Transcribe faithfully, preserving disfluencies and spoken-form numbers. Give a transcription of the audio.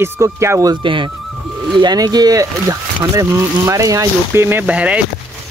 इसको क्या बोलते हैं, यानी कि हमें हमारे यहाँ यूपी में बहराइच।